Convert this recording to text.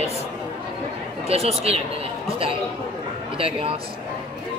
です。ゲソ好きなんでね、期待。いただきます。